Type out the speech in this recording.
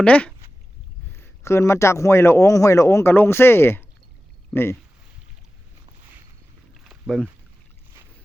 เด้ ขึ้นมาจากห้วยละอง ห้วยละองก็ลงเซ นี่ เบิ่ง